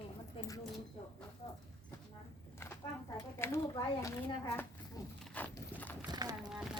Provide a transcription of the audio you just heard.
มันเป็นรูเจาะแล้วก็ นั้นป้าใสก็จะรูดไว้อย่างนี้นะคะนี่ งาน